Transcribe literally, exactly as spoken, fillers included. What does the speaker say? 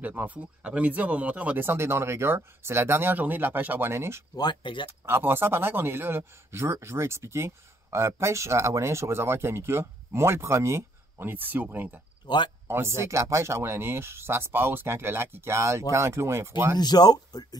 Complètement fou. Après-midi, on va monter, on va descendre des downriggers. C'est la dernière journée de la pêche à Ouananiche. Ouais, exact. En passant, pendant qu'on est là, là je veux, je veux expliquer. Euh, pêche à Ouananiche au réservoir Kamica, moi le premier, on est ici au printemps. Ouais. On le sait que la pêche à Ouananiche, ça se passe quand le lac il cale, Ouais. quand l'eau est froide. Puis nous autres,